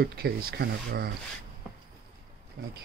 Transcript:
Suitcase kind of.